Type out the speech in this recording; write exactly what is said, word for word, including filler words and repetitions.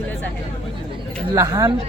आहे. लहान.